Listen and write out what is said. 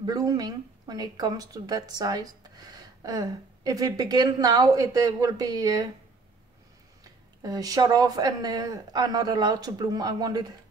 Blooming when it comes to that size. If it begins now, it will be shut off and are not allowed to bloom. I want it.